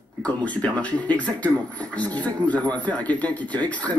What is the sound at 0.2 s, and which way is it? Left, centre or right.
Speech, centre.